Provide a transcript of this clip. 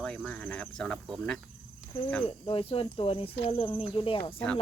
อยมานะครับสำหรับผมนะ คือโดยส่วนตัวนี่เชื่อเรื่องนี้อยู่แล้วสำห